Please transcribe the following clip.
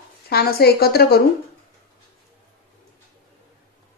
छान असं एकत्र करू.